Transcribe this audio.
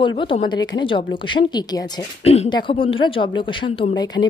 বলবো তোমাদের এখানে জব লোকেশন কী কী আছে। দেখো বন্ধুরা, জব লোকেশন তোমরা এখানে